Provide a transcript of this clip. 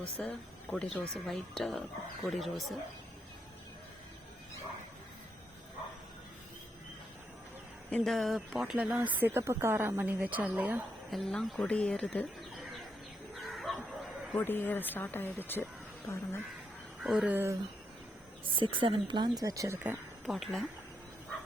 Rose, கொடி rose, white கொடி rose. இந்த பாட்டிலெல்லாம் சிகப்பு காராமணி வச்சா இல்லையா, எல்லாம் கொடி ஏறுது. கொடி ஏற ஸ்டார்ட் ஆயிடுச்சு பாருங்கள். ஒரு 6-7 பிளான்ட்ஸ் வச்சுருக்கேன் பாட்டில்.